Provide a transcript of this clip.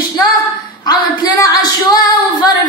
فرفشناه، عملت لنا عشوة.